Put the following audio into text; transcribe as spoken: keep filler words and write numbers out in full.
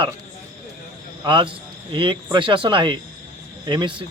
आज हे एक प्रशासन आहे, एम एस.